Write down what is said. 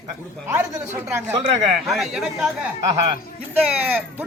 ஆறுதல் சொல்றாங்க. சொல்றாங்க. ஆனா எனக்காக ஆஹா. இந்த.